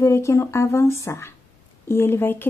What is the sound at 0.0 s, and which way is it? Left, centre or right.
Speech, left.